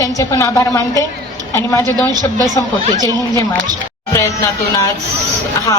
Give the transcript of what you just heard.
त्यांचे पण आभार मानते आणि माझे दोन शब्द संपवते. जय हिंद, जय महाराष्ट्र. प्रयत्नातून आज हा.